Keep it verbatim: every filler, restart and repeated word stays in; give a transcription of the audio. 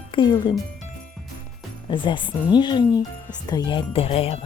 Килим. Засніжені стоять дерева.